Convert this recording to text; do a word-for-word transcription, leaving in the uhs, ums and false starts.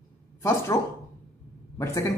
First row, but second.